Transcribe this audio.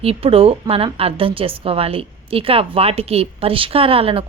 ఇప్పుడు మనం అర్థం చేసుకోవాలి. ఇక వాటికి పరిష్కారాలను.